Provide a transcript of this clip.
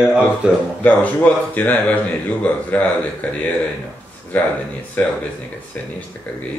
Aktuelno. Da, u životu ti je najvažnije ljubav, zdravlje, karijera i novac. Zdravlje nije sve, ali bez njega je sve ništa. Kad ga